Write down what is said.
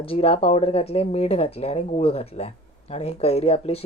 जिरा powder घातले, मीठ घातले आणि गूळ घातला आहे आणि ही कैरी आपली.